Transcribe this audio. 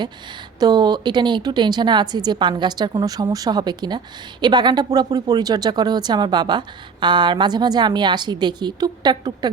তো এটা নিয়ে একটু টেনশনে আছি যে পান গাছটার কোনো সমস্যা হবে কিনা। এই বাগানটা পুরোপুরি পরিচর্যা করে হচ্ছে আমার বাবা, আর মাঝে মাঝে আমি আসি দেখি টুকটাক টুকটাক।